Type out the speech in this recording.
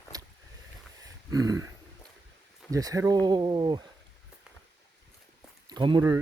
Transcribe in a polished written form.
이제 새로 건물을